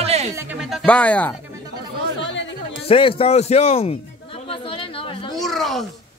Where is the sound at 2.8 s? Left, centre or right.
Left.